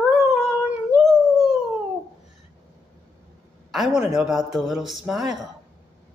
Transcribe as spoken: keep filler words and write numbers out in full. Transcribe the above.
Wrong. Woo. I want to know about the little smile.